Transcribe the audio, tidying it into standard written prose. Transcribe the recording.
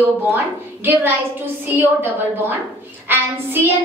Bond give rise to CO double bond and CN.